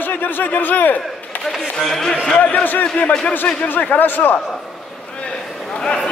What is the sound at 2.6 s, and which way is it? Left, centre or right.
Speech, left.